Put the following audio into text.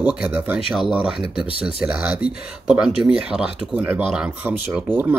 وكذا. فإن شاء الله راح نبدأ بالسلسلة هذه. طبعا جميعها راح تكون عبارة عن 5 عطور. ما